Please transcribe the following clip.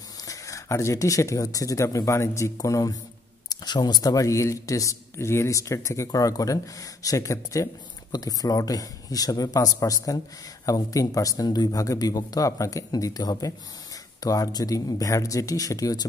আর যেটি সেটি হচ্ছে যদি আপনি বাণিজ্যিক কোনো সংস্থা বা রিয়েল এস্টেট থেকে ক্রয় করেন, সেক্ষেত্রে প্রতি প্লট হিসাবে 5% এবং 3% দুই ভাগে বিভক্ত আপনাকে দিতে হবে। তো আর যদি ভ্যাট যেটি সেটি হচ্ছে